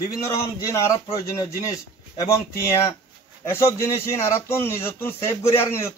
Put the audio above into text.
Bibinno rokom ziín añárar proyozoniyo jinis ebong tiañ, esób jinis ín añárattún nizottún save gorí ar nizottún.